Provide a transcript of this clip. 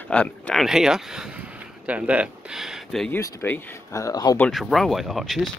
Down here, down there, there used to be a whole bunch of railway arches.